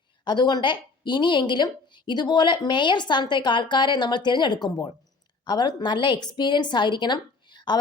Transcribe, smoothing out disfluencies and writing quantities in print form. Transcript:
അതുകൊണ്ട് ഇനിയെങ്കിലും ഇതുപോലെ മേയർ സ്ഥാനത്തേക്ക് ആൾക്കാരെ നമ്മൾ തിരഞ്ഞെടുക്കുമ്പോൾ അവർ നല്ല എക്സ്പീരിയൻസ് ആയിരിക്കണം.